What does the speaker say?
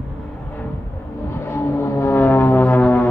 (no speech)